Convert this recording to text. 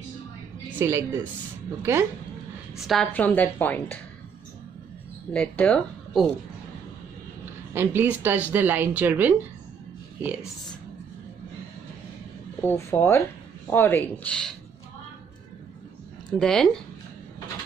See, like this. Okay. Start from that point. Letter O. And please touch the line, children. Yes. O for orange. Then